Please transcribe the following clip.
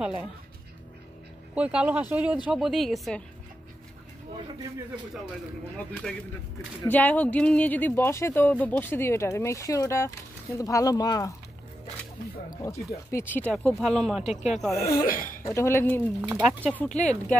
ফেলে। কই কালো হাঁস, ওই যে সব ওদিকে গেছে। যাই হোক, ডিম নিয়ে যদি বসে তো বসতে দিও এটা, মেক শিওর ওটা কিন্তু ভালো মা, পিছিটা খুব ভালো মা, টেক কেয়ার করে। ওটা হলে বাচ্চা ফুটলে।